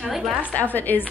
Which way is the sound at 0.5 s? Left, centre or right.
Left.